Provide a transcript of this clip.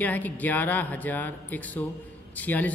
क्या है कि 11,146।